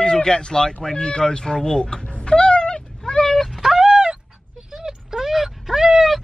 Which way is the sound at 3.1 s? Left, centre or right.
Left.